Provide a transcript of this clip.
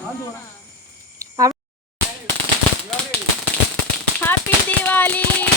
Happy Diwali.